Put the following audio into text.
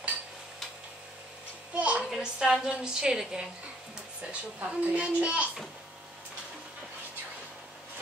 Are you going to stand on the chair again? That's it, show Papa your tricks.